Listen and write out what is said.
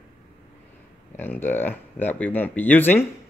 And that we won't be using.